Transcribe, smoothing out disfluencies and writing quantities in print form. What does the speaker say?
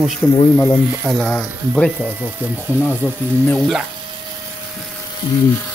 כמו שאתם רואים על הלמברטה הזאת, המכונה הזאת היא מעולה. היא.